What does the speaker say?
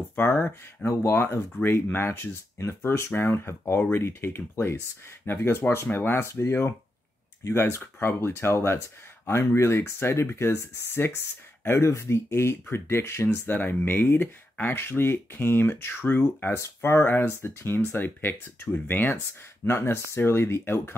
Far, and a lot of great matches in the first round have already taken place. Now, if you guys watched my last video, you guys could probably tell that I'm really excited because 6 out of the 8 predictions that I made actually came true as far as the teams that I picked to advance, not necessarily the outcome.